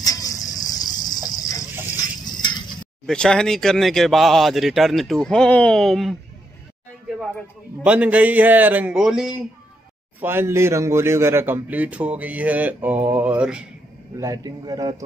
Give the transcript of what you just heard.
बिछहनी करने के बाद return to home. बन गई है रंगोली, फाइनली रंगोली वगैरह कंप्लीट हो गई है और लाइटिंग वगैरह तो।